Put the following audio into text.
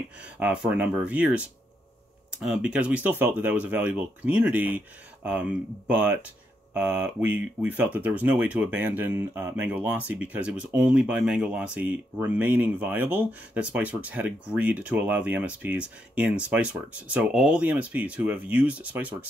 For a number of years, because we still felt that that was a valuable community, but we felt that there was no way to abandon MangoLassi because it was only by MangoLassi remaining viable that Spiceworks had agreed to allow the MSPs in Spiceworks. So all the MSPs who have used Spiceworks